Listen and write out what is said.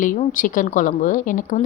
Chicken குழம்பு. எனக்கு வந்து.